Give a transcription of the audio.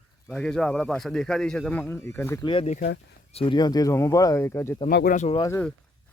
બાકી જો આપણા પાસે દેખાતી છે તમને, એકાંતથી ક્લિયર દેખાય. સૂર્ય તેજ હોમો પડે. એક જે તમાકુના છોડવા છે.